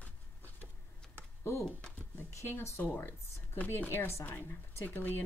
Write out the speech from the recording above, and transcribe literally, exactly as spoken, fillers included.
Ooh, the King of Swords. Could be an air sign, particularly an